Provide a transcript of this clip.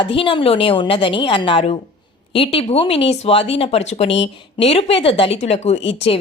అధీనంలోనే ఉన్నదని అన్నారు. ఇట్టి భూమిని స్వాధీనపరుచుకుని నిరుపేద దళితులకు ఇచ్చే.